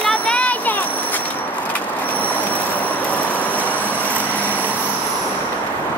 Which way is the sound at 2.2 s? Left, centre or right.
Left.